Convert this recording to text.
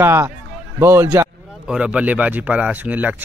Ball जा और अब बल्लेबाजी पर आएंगे लक्ष्य।